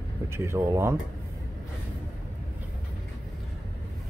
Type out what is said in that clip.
Which is all on.